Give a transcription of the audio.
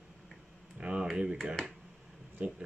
Oh, here we go. I think